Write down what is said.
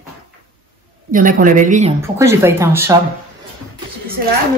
Il y en a qui ont la belle vie, hein. Pourquoi j'ai pas été un chat? J'ai fait cela.